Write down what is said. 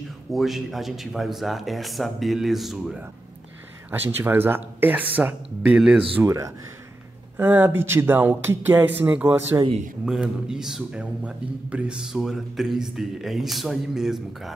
Hoje a gente vai usar essa belezura. A gente vai usar essa belezura. Ah, Bitidão, o que que é esse negócio aí? Mano, isso é uma impressora 3D. É isso aí mesmo, cara.